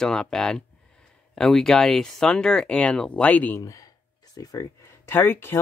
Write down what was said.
Still not bad. And we got a Thunder and Lighting. Tyreek.